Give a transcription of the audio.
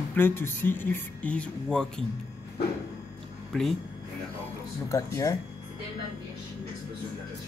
Play to see if it's working. Play. Look at here.